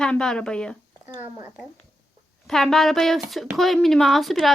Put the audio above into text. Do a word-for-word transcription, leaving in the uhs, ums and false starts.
Pembe arabayı. Almadım. Pembe arabaya koy Minnie Mouse'u biraz.